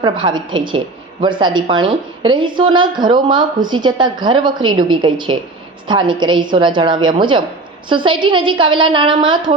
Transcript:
પ્રભાવિત થઈ છે. વરસાદી પાણી રહીશોના ઘરોમાં ઘૂસી જતા ઘર વખરી ડૂબી ગઈ છે. સ્થાનિક રહીશોના જણાવ્યા મુજબ, સોસાયટી નજીક આવેલા નાળામાં થોડા